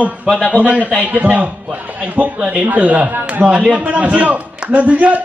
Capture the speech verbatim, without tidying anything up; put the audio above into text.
Vâng, đã có cái tay tiếp theo của anh Phúc đến từ Liên, năm mươi lăm triệu lần thứ nhất.